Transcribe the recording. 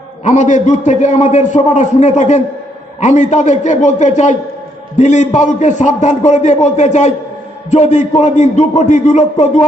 আমাদের দূর থেকে আমাদের সভাটা শুনে থাকেন, আমি তাদেরকে বলতে চাই, দিলীপ বাবুকে সাবধান করে দিয়ে বলতে চাই, যদি কোনোদিন 2 কোটি 2 লক্ষ 2।